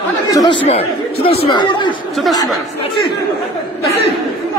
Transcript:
تهضرش معاه، تهضرش معاه، تهضرش معاه.